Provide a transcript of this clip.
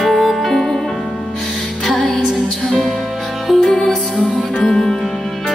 다 잊은 척 웃어도.